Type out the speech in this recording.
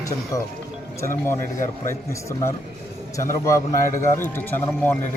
చంద్రమోహన్ రెడ్డి గారు ప్రయత్నిస్తున్నారు. చంద్రబాబు నాయుడు గారు ఇటు చంద్రమోహన్ రెడ్డి.